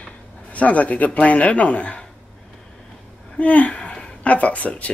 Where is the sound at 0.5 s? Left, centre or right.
Left.